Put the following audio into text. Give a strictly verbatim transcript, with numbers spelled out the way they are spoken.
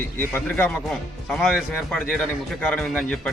ఈ పత్రికా ముఖం సమావేశం ఏర్పాటు చేయడానికి ముఖ్య కారణం ఏందని చెప్పి.